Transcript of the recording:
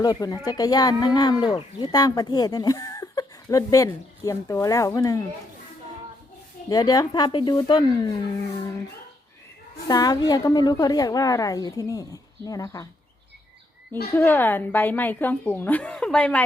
รถพุ่นนะจักรยานนางงามโลกอยู่ต่างประเทศเนี่ย รถเบนซ์เตรียมตัวแล้วผู้หนึ่ง เดี๋ยวเดี๋ยวพาไปดูต้น ซาเวียก็ไม่รู้เขาเรียกว่าอะไรอยู่ที่นี่ เนี่ยนะคะ นี่คือใบไม้เครื่องปรุงเนาะ ใบไม้